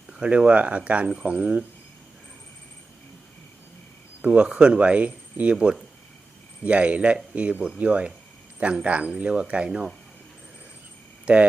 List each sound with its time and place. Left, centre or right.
0.1 s speech: centre
4.2 s speech: centre
11.3 s speech: centre